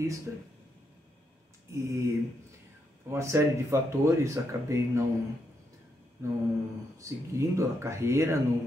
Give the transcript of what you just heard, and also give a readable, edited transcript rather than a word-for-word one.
E por uma série de fatores acabei não seguindo a carreira no